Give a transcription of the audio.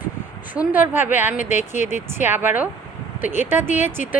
সুন্দরভাবে আমি দেখিয়ে দিচ্ছি আবারও। তো এটা দিয়ে চিতই।